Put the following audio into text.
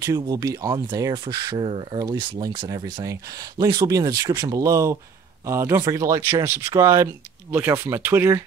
Will be on there for sure, or at least links and everything. Links will be in the description below. Don't forget to like, share, and subscribe. Look out for my Twitter.